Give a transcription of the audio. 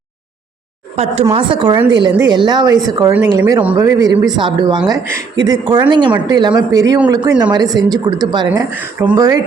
10 மாத குழந்தையிலேருந்து எல்லா வயசு குழந்தைங்களுமே ரொம்பவே விரும்பி சாப்பிடுவாங்க. இது குழந்தைங்க மட்டும் இல்லாமல் பெரியவங்களுக்கும் இந்த மாதிரி செஞ்சு கொடுத்து பாருங்கள், ரொம்பவே.